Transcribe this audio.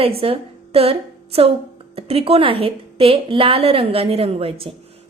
करायचं तर त्रिकोण आहेत ते लाल रंगाने रंगवायचे.